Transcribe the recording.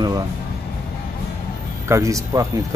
Как здесь пахнет.